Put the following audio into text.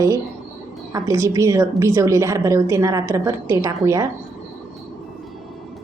आपले जे भिजवलेले हरभरे होते ना रात्रभर, ते टाकूया.